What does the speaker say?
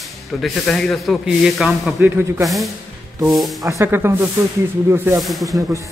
तो देख सकते हैं कि दोस्तों कि ये काम कंप्लीट हो चुका है। तो आशा करता हूँ दोस्तों कि इस वीडियो से आपको कुछ ना कुछ।